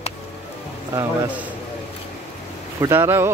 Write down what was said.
हाँ बस फुटा रहा हो।